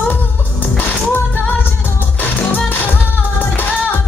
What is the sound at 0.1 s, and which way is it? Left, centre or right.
Music, left.